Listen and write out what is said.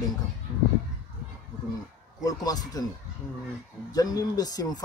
Kaŋ. Bituŋ kuwolu commencé teŋ ne. Janniŋ m be simfa.